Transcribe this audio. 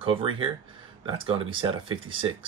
Recovery here. That's going to be set at 56.